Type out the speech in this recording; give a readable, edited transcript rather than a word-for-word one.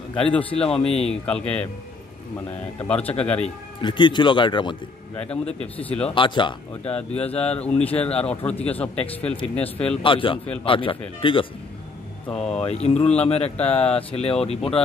গাড়ি ধরছিলাম আমি কালকে, মানে একটা 12 চাকা গাড়ি। কি ছিল গাড়িটার মধ্যে? গাড়িটার মধ্যে পেপসি ছিল। আচ্ছা। ওইটা 2019-এর আর 18 থেকে সব tax fail, fitness fail, pollution fail, permit fail. ঠিক আছে। তো ইমরুল নামের একটা ছেলে, ও রিপোর্টার।